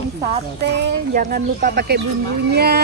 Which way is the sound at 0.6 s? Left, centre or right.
Right.